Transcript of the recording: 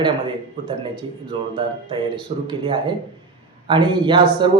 आखाड्यामध्ये उतरण्याची जोरदार तयारी सुरू केली आहे आणि या सर्व.